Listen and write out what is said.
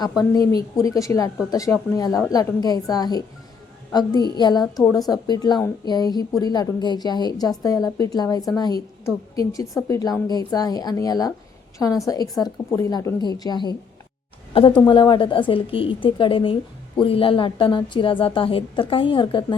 आपण नेहमी पुरी कशी लाटतो तशी आपण याला लाटून घ्यायचं आहे. अगदी याला थोडंसं पीठ लावून ही पुरी लाटून घ्यायची आहे. जास्त याला पीठ लावायचं नाही, तो किंचितसं पीठ लावून घ्यायचं आहे आणि याला छान असं एकसारखं पुरी लाटून घ्यायची आहे. आता तुम्हाला वाटत असेल की इथे कडेने पुरीला लाटताना चिरा जात आहेत, तर काही हरकत नाही.